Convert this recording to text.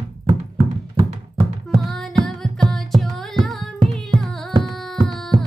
मानव का चोला मिला।